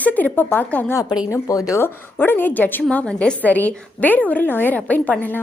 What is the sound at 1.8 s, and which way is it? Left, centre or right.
A woman's voice, left.